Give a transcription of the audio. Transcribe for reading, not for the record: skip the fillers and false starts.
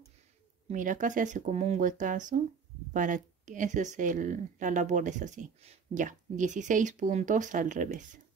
Mira, acá se hace como un huecazo para que esa es la labor, es así. Ya, 16 puntos al revés.